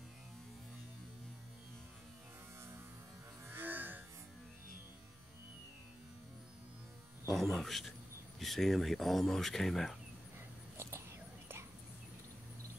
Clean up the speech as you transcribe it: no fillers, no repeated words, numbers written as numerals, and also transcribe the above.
Almost. You see him? He almost came out.